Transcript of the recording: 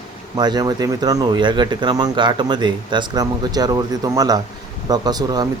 माझ्या मते मित्रांनो, या गट क्रमांक 8मध्ये तास क्रमांक 4वरती तुम्हाला बकासूर हा.